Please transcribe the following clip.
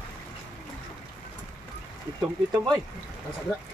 Itom, itom, oy.